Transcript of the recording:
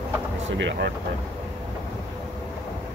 That's gonna be the hard part.